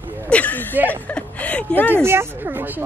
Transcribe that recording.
We did. Yes. But did we ask permission?